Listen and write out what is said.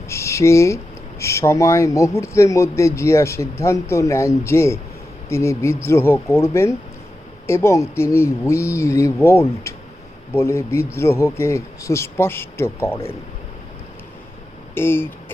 সে সময় মুহূর্তের মধ্যে জিয়া সিদ্ধান্ত নেন যে তিনি বিদ্রোহ করবেন এবং তিনি we revolt বলে বিদ্রোহকে সুস্পষ্ট করেন। এই।